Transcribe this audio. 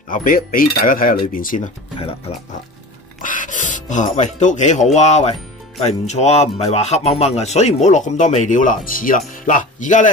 嗱，俾大家睇下裏邊先啦，係啦，係啦啊啊，喂，都幾好啊，喂喂，唔錯啊，唔係話黑掹掹啊，所以唔好落咁多味料啦，似啦。嗱，而家咧。